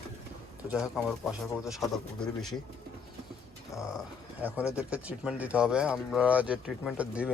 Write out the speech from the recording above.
তো যাই হোক, আমার বাসার কবুতর সাদা কবুতরই বেশি। এখন এদেরকে ট্রিটমেন্ট দিতে হবে। আমরা যে ট্রিটমেন্টটা দিবেন।